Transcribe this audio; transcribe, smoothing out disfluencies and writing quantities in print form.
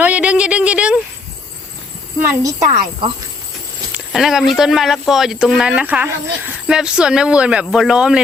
อย่าดึงอย่าดึงอย่าดึง มันที่ตายก็ แล้วก็มีต้นมะละกออยู่ตรงนั้นนะคะ แบบสวนแม่เวิร์นแบบบล้อมเลย